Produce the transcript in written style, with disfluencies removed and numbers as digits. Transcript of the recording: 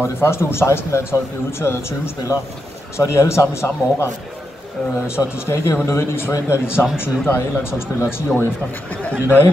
Det første U16-landshold bliver udtaget af 20 spillere, så er de alle sammen i samme årgang. Så de skal ikke nødvendigvis forvente, at de samme 20, der er A-landsholdsspillere 10 år efter. Fordi når